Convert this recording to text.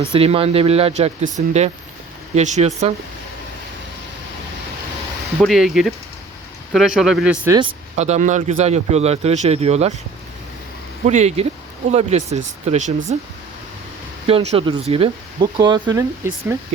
Süleyman Demirel Caddesi'nde yaşıyorsan buraya gelip tıraş olabilirsiniz. Adamlar güzel yapıyorlar, tıraş ediyorlar. Buraya gelip olabilirsiniz tıraşımızı. Görmüş olduğunuz gibi bu kuaförün ismi.